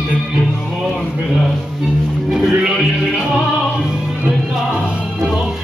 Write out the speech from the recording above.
Sé que no volverás, gloria del amor lejano.